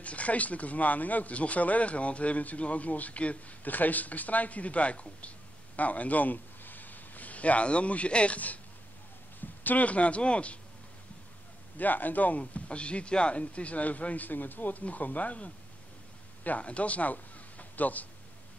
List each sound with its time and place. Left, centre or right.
0.0 s speech: left
3.6 s a man's voice: left
9.6 s speech: left
11.7 s a man's voice: left